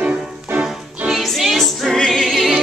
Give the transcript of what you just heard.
Easy Street.